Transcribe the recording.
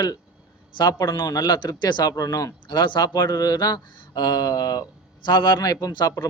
சாப்பிடணும், நல்லா திருப்தியாக சாப்பிடணும். அதாவது சாப்பாடுனா சாதாரண எப்பவும் சாப்பிட்ற.